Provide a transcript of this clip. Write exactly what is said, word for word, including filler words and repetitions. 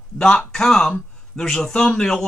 dot com. There's a thumbnail.